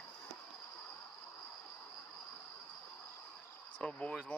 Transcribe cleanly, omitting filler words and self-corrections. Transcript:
So boys,